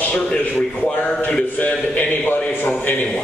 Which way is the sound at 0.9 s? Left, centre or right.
Left.